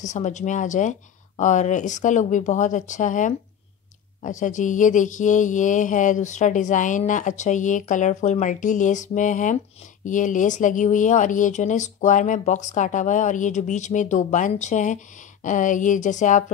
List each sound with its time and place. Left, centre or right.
0.0 s speech: left